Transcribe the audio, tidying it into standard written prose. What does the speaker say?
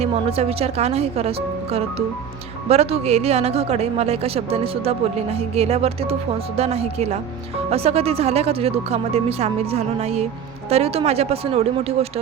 मनूचा विचार का नाही करत तू? बरं, तू गेली अनघाकडे, मला एका शब्दाने सुद्धा बोलली नाही. गेल्यावरती तू फोनसुद्धा नाही केला. असं कधी झालं का तुझ्या दुःखामध्ये मी सामील झालो नाही आहे? तरी तू माझ्यापासून एवढी मोठी गोष्ट.